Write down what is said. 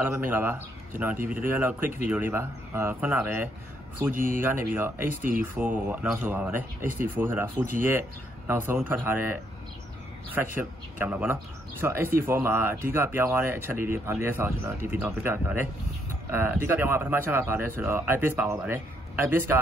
အားလုံးပဲမင်္ဂလာပါ။ကျွန်တော်ဒီဗီဒီယိုလေးကတော့ quick video လေးပါ။ခုနပဲ Fuji ကနေပြီးတော့ X-T4 ကို announce လုပ်ပါပါတယ်။ X-T4 ဆိုတာ Fuji ရဲ့နောက်ဆုံးထွက်ထားတဲ့ flagship camera ပေါ့နော်။ဆိုတော့ X-T4 မှာအဓိကပြောင်းသွားတဲ့အချက်လေးတွေဘာလဲဆိုတော့ကျွန်တော်ဒီဗီဒီယိုပြပြပြပါတယ်။အဓိကပြောင်းသွားပထမချက်ကဘာလဲဆိုတော့ IBIS ပါသွားပါတယ်။ IBIS က